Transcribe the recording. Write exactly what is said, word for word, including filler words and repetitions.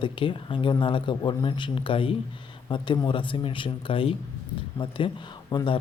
ಅದಕ್ಕೆ ಹಾಗೆ ಒಂದು ನಾಲ್ಕು ಒಣಮೆಣ್ಸಿನ್ಕಾಯಿ ಮತ್ತು ಮೂರು ಹಸಿಮೆಣ್ಸಿನ್ಕಾಯಿ ಮತ್ತು ಒಂದು.